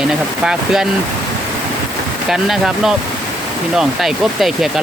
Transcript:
นะครับฝากเตือน กันนะครับเนาะ พี่น้องไต่กบไต่เขียดก็